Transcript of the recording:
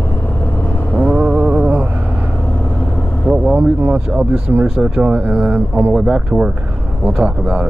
Well, while I'm eating lunch, I'll do some research on it, and then on my way back to work, we'll talk about it.